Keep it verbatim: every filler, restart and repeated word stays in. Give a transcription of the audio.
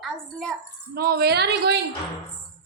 No, where are you going?